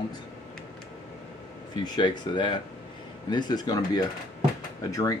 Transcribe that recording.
A few shakes of that. And this is going to be a drink.